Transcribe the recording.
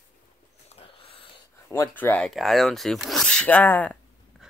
What drag? I don't see.